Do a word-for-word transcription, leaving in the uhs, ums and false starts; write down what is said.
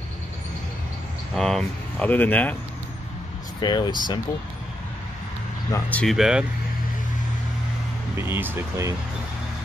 Um, other than that, it's fairly simple. Not too bad. It'll be easy to clean.